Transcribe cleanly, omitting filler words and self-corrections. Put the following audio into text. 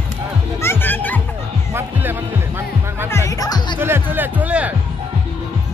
মাপি চলে, মাপি চলে, চলে চলে চলে।